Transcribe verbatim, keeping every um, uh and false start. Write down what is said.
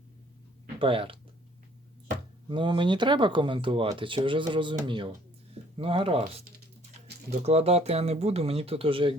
Перт. Ну, мені треба коментувати, чи вже зрозуміло? Ну, гаразд. Докладати я не буду, мені тут уже як.